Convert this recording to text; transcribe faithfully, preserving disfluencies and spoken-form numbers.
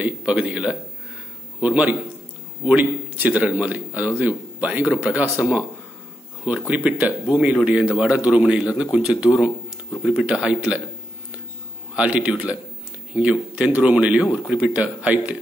பகுதிகளை ஒரு மாதிரி ஒளி சிதறல் மாதிரி, அதாவது பயங்கர பிரகாசமாக ஒரு குறிப்பிட்ட பூமியினுடைய இந்த வட துருவமுனையிலிருந்து கொஞ்சம் தூரம் ஒரு குறிப்பிட்ட ஹைட்டில் ஆல்டிடியூட்டில், இங்கேயும் தென் துருவமுனையிலையும் ஒரு குறிப்பிட்ட ஹைட்டு.